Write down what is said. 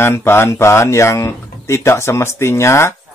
Bahan-bahan yang tidak semestinya.